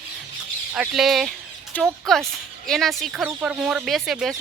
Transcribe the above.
એટલે ચોક્કસ એના શિખર ઉપર મોર બેસે બેસે.